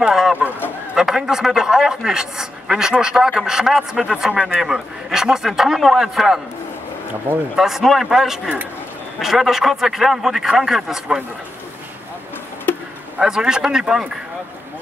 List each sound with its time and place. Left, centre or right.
0.0 s a man's voice: centre
7.5 s a man's voice: centre
13.2 s a man's voice: centre